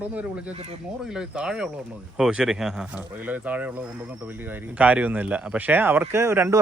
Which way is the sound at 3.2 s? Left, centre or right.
Right.